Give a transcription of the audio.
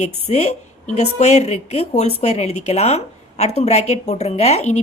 X. இங்கே square இருக்குது, whole square எழுதிக்கலாம். அடுத்தும் ப்ராக்கெட் போட்டுருங்க. இனி.